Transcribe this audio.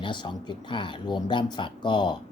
นะ 2.5 รวมด้ามฝักก็